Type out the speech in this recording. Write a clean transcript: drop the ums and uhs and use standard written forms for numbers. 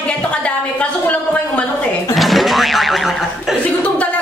Ganito kadami. Kaso kulang pa ngayong manok eh. Kasi gutom talaga.